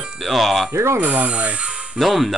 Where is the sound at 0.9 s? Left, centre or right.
Right.